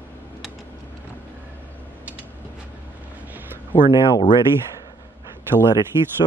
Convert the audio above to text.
We're now ready to let it heat, so